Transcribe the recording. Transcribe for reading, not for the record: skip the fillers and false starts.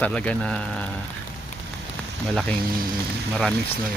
Talaga na malaking maraming snow.